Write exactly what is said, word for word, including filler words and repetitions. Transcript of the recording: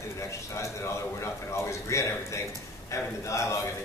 Exercise that although we're not gonna always agree on everything, having the dialogue, I think,